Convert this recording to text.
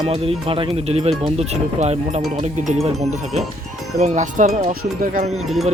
আমাদের ইট ভাটা কিন্তু ডেলিভারি বন্ধ ছিল, প্রায় মোটামুটি অনেকদিন ডেলিভারি বন্ধ থাকে এবং রাস্তার অসুবিধার কারণে কিন্তু ডেলিভারি।